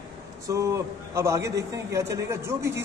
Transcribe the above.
सो अब आगे देखते हैं क्या चलेगा। जो भी चीज़।